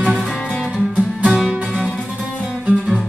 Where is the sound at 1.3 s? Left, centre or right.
Centre.